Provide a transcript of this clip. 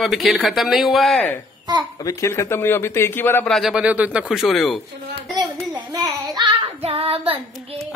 अभी खेल खत्म नहीं हुआ है, अभी खेल खत्म नहीं हुआ, अभी तो एक ही बार आप राजा बने हो तो इतना खुश हो रहे हो। मैं राजा बन गया।